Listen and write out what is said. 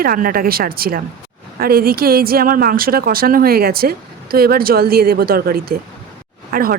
রান্নাটাকে সারছিলাম। আর এদিকে এই যে আমার মাংসটা কষানো হয়ে গেছে, তো এবার জল দিয়ে দেবো তরকারিতে। আর।